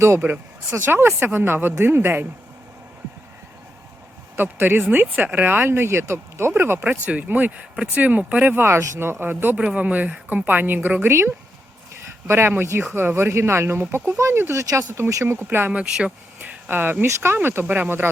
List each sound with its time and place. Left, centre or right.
0.2 s speech: right
4.4 s speech: right
6.8 s speech: right
8.5 s speech: right
12.3 s speech: right
13.8 s speech: right
14.1 s speech: right
14.6 s speech: right
15.2 s speech: right
15.7 s speech: centre
16.6 s speech: right